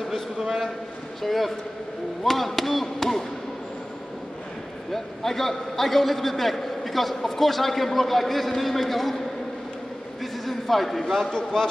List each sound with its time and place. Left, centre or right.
1.2 s a man's voice: centre
2.2 s chop: centre
4.9 s a man's voice: centre
10.2 s a sound: centre
11.2 s a man's voice: centre